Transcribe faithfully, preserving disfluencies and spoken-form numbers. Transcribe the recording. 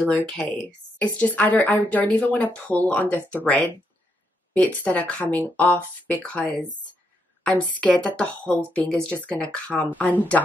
Pillowcase. It's just, I don't, I don't even want to pull on the thread bits that are coming off because I'm scared that the whole thing is just gonna come undone.